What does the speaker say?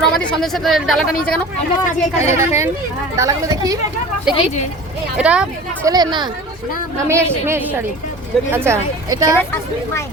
আমাদের সন্দেশের ডালাটা নিয়েছে কেন? এই যে দেখেন ডালাগুলো, দেখি দেখি। এটা ছেলে না না মেয়ের? মেয়ের শাড়ি। আচ্ছা, এটা।